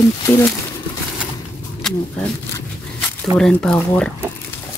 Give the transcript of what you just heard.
Pil kan duren bawor.